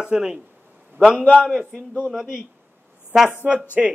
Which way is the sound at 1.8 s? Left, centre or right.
Centre.